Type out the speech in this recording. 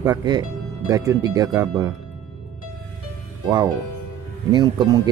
Pakai gacun 3 kabel. Wow, ini kemungkinan.